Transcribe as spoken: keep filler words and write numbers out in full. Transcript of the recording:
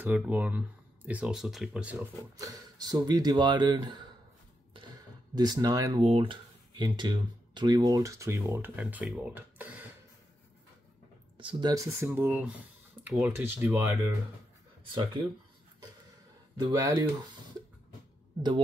Third one is also three point zero four. So we divided this nine volt into three volt, three volt and three volt. So that's a simple voltage divider circuit. The value, the